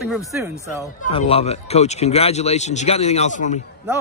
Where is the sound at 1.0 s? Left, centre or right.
Centre.